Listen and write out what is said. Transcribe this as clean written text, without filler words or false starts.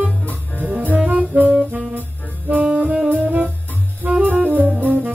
(no speech)